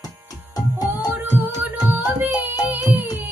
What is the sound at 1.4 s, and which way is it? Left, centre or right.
Music, right.